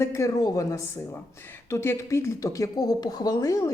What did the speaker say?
Некерована сила. Тут як підліток, якого похвалили.